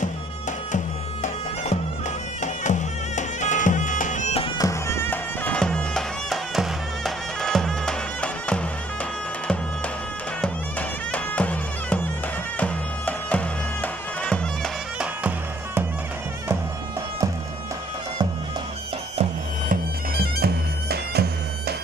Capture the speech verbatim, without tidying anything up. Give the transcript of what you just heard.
(no speech)